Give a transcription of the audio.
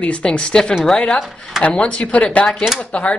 These things stiffen right up, and once you put it back in with the hard